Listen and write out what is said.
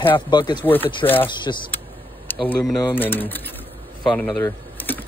Half bucket's worth of trash, just aluminum, and found another.